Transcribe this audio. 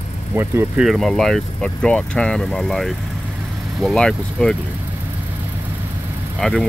Went through a period of my life, a dark time in my life, where life was ugly. I didn't